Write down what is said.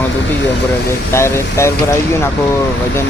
તૂટી ગયો ઉપર, એક ટાયર પર આવી ગયું ને આખું વજન.